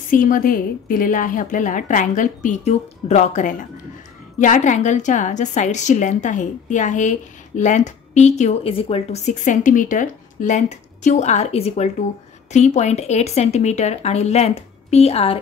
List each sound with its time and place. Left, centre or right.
0.1 s a woman's voice: left